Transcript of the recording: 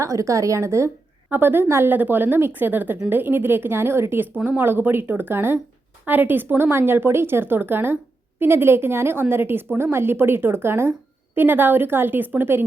ഒരു കറിയാണിത്. അപ്പോൾ അത് നല്ലതുപോലെ ഒന്ന് മിക്സ് ചെയ്തെടുത്തിട്ടുണ്ട്. ഇനി ഇതിലേക്ക് ഞാൻ 1 ടീസ്പൂണ് മുളക് പൊടി ഇട്ട് കൊടുക്കുകയാണ്. അര ടീസ്പൂണ് മഞ്ഞൾപ്പൊടി ചേർത്ത് കൊടുക്കുകയാണ്. പിന്നെ ഇതിലേക്ക് ഞാൻ 1.5 ടീസ്പൂണ് മല്ലിപ്പൊടി ഇട്ട് കൊടുക്കുകയാണ്. പിന്നെ അതാ ഒരു 1/4 ടീസ്പൂണ്.